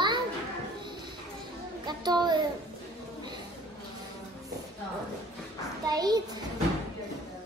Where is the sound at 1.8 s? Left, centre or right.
Centre.